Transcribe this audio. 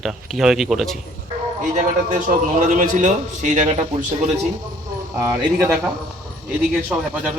এটা কীভাবে কী করেছি। এই জায়গাটাতে সব নোংরা জমেছিল, সেই জায়গাটা পরিষ্কার করেছি। আর এদিকে দেখা, এদিকে সব হেফাজত।